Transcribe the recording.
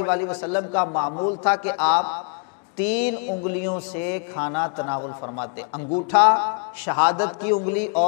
वसल्लम का मामूल था कि आप तीन उंगलियों से खाना तनावुल फरमाते, अंगूठा, शहादत की उंगली।